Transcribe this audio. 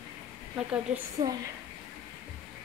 Like I just said.